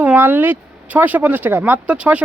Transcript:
Only 650 টাকা, মাত্র 600।